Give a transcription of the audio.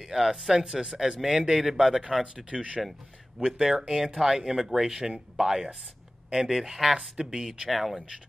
census as mandated by the Constitution with their anti-immigration bias, and it has to be challenged.